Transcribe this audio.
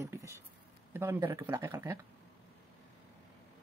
كيفاش. دابا غندركو في العقيق رقيق.